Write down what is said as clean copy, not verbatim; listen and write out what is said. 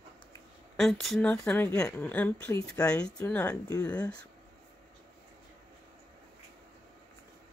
It's nothing again, and please guys, do not do this.